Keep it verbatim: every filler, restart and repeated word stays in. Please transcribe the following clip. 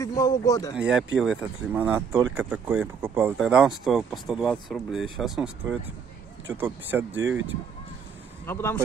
Седьмого года. Я пил этот лимонад, только такой покупал. Тогда он стоил по сто двадцать рублей. Сейчас он стоит что-то пятьдесят девять. Ну, потому что.